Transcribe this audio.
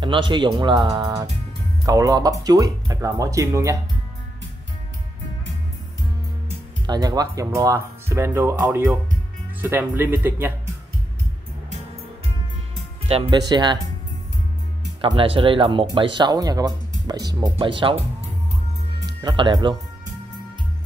Em nó sử dụng là cầu loa bắp chuối hoặc là mỏ chim luôn nha. Đây nha các bác, dòng loa Spendo Audio Stem Limited nha. Tem BC2. Cặp này series là 176 nha các bác, 176. Rất là đẹp luôn.